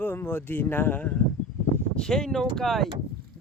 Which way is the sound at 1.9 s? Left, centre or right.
Centre.